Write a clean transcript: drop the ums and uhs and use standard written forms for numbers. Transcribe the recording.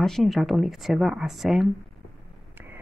მაშინ რატომ იქცევა ასე?